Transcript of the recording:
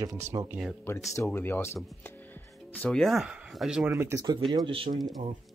Smoking it, but it's still really awesome. So yeah, I just want to make this quick video just showing. Oh,